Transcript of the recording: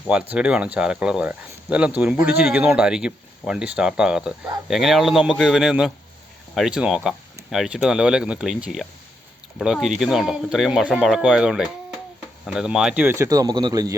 വലത്ത് സൈഡിൽ വേണം ചാരക്കളർ വരാൻ. ഇതെല്ലാം തുരുമ്പിടിച്ചിരിക്കുന്നതുകൊണ്ടായിരിക്കും വണ്ടി സ്റ്റാർട്ടാകാത്തത്. എങ്ങനെയാണെങ്കിലും നമുക്ക് ഇവനെ ഒന്ന് അഴിച്ച് നോക്കാം. അഴിച്ചിട്ട് നല്ലപോലെ ഒന്ന് ക്ലീൻ ചെയ്യാം. ഇവിടെയൊക്കെ ഇരിക്കുന്നുണ്ടോ, ഇത്രയും വർഷം പഴക്കമായതുകൊണ്ടേ. ഇത് മാറ്റി വെച്ചിട്ട് നമുക്കൊന്ന് ക്ലീൻ ചെയ്യാം.